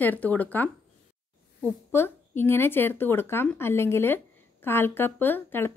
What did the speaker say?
ചേർത്ത് കൊടുക്കാം. ഉപ്പ് ഇങ്ങനെ ചേർത്ത് കൊടുക്കാം, അല്ലെങ്കിൽ 1/4 കപ്പ്.